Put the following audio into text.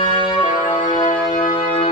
(no speech)